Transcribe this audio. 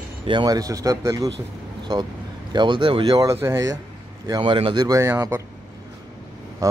ये हमारी सिस्टर तेलुगु से साउथ क्या बोलते हैं विजयवाड़ा से हैं ये हमारे नज़ीर भाई यहाँ पर।